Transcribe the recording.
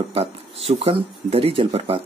सुकलदरी जलप्रपात।